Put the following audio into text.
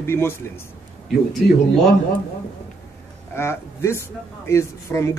Be Muslims. يؤتيه الله. This is from.